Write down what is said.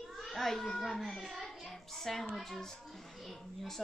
Oh, you've run out of jam sandwiches. Come and eat yourself.